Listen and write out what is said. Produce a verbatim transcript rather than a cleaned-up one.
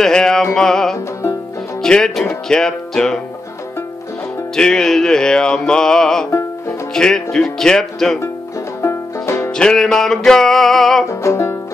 The hammer, get to the captain. Take the hammer, get to the captain. Tell him I'm a go.